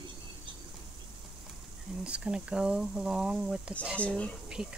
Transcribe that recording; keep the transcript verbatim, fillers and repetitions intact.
And it's gonna go along with the two peacocks.